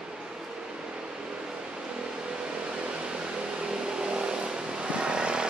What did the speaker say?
(no speech)